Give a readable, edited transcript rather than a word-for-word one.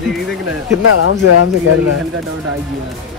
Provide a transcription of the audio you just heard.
कितना आराम से कर रहा है। हल्का डाउट आ गया।